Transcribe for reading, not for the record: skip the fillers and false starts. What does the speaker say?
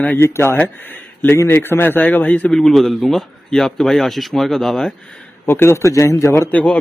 ये क्या है, लेकिन एक समय ऐसा आएगा भाई इसे बिल्कुल बदल दूंगा। ये आपके भाई आशीष कुमार का दावा है। ओके दोस्तों, जय हिंद, जबरदस्त। देखो।